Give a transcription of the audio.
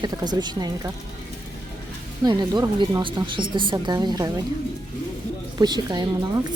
Така зручненька. Ну і недорого відносно, 69 гривень. Почекаємо на акцію.